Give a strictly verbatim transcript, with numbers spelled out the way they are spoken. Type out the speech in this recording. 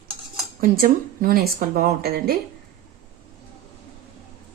కొంచెం నూనె వేసుకోవాలి, బాగుంటుందండి.